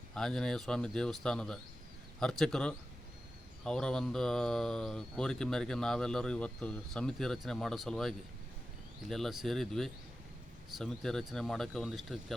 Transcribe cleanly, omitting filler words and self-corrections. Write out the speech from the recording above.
ಆಂಜನೇಯ ಸ್ವಾಮಿ ದೇವಸ್ಥಾನದ ಅರ್ಚಕರು ಅವರ ಒಂದು ಕೋರಿಕೆ ಮೇರೆಗೆ ನಾವೆಲ್ಲರೂ ಇವತ್ತು ಸಮಿತಿ ರಚನೆ ಮಾಡೋ ಸಲುವಾಗಿ ಇಲ್ಲೆಲ್ಲ ಸೇರಿದ್ವಿ. ಸಮಿತಿ ರಚನೆ ಮಾಡೋಕ್ಕೆ ಒಂದಿಷ್ಟು.